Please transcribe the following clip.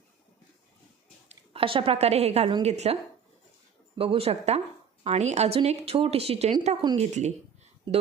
अशा प्रकारे हे घालून घेतलं, बघू शकता. आणि अजून एक छोटीशी चेन टाकून घेतली.